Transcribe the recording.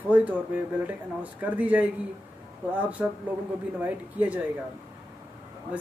फौरी तौर पे बैलेटिंग अनाउंस कर दी जाएगी और आप सब लोगों को भी इनवाइट किया जाएगा।